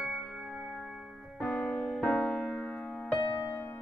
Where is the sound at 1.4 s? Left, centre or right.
Left.